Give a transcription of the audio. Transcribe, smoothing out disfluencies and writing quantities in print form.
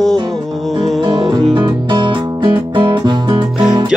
(no speech)